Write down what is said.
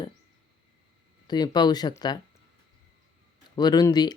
तुम्ही पाहू शकता व रुंदी.